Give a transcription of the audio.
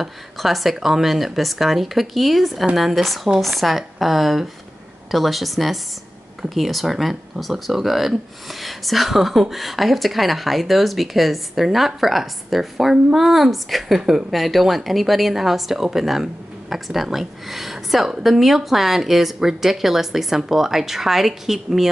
Classic almond biscotti cookies, and then this whole set of deliciousness cookie assortment. Those look so good. So I have to kind of hide those because they're not for us. They're for mom's group, and I don't want anybody in the house to open them accidentally. So the meal plan is ridiculously simple. I try to keep meals